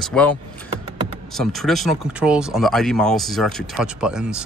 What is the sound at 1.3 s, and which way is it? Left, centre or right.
Speech, centre.